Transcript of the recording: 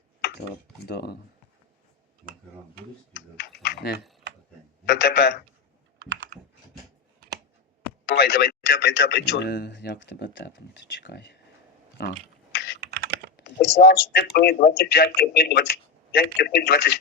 То до. Макарон будеш тобі? Не. До тебе. Давай, давай, тепай, тепай, чорт. Як тебе тепнути, чекай. А, Слаш ТП, 25 ТП, 25 ТП, 25.